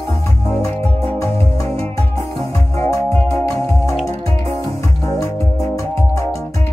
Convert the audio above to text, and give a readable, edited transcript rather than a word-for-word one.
(no speech)